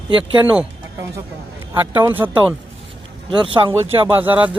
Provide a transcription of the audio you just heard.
91 5857. जर सांगोलच्या बाजारात.